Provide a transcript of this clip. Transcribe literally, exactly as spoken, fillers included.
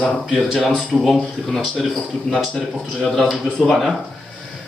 Zapierdzielam stówą, tylko na cztery, powtór- na cztery powtórzenia od razu wiosłowania.